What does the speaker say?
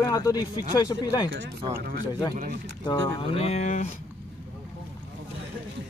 Atau di free choice pi dai. Free choice dai. To ani.